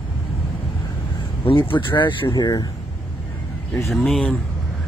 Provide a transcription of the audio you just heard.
When you put trash in here, there's a man.